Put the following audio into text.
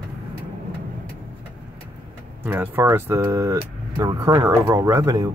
Now, as far as the recurring or overall revenue,